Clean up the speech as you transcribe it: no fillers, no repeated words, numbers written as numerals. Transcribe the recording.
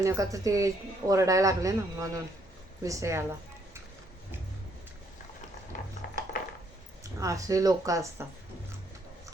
का तर ते ओरडायला लागले ना, म्हणून विषयाला. असे लोक असतात.